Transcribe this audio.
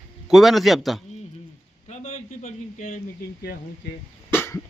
કોઈ વાર નથી આપતા? ખબર જ નથી પડતી ક્યારે મિટિંગ છે, શું છે.